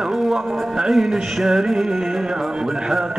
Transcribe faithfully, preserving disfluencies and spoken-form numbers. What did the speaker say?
هو عين الشريعة والحقيقة.